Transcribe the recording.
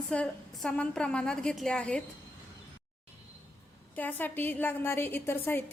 समान प्रमाणात घेतले आहेत. त्यासाठी लागणारे इतर साहित्य.